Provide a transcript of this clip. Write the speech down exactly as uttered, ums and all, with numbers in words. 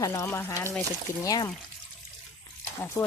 ถนอมอาหารไว้จะกินย่ำ อ่ะพูด